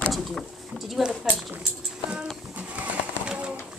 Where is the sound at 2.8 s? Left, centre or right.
Right.